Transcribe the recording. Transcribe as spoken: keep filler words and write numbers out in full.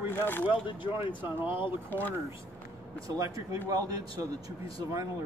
We have welded joints on all the corners. It's electrically welded, so the two pieces of vinyl are